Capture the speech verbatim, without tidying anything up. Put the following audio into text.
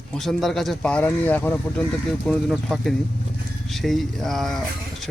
হোসেনদার কাছে পায়রা নিয়ে এখনও পর্যন্ত কেউ কোনোদিনও ঠকেনি। সেই।